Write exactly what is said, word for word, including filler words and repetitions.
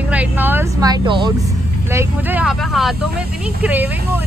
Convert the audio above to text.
Right now is my dogs. Like मुझे यहाँ पे हाथों में इतनी क्रेविंग हो।